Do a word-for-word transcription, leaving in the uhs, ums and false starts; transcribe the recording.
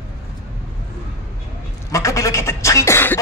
Maka bila kita cerita